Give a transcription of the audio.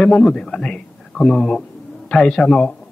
べ物ではね、この代謝の。